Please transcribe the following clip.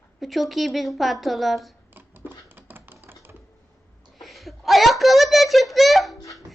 Bu çok iyi bir pantolon. Ayakkabı da çıktı.